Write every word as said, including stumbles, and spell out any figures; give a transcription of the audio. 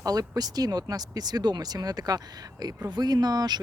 Але постійно от нас підсвідомості, у мене така е, провина, що.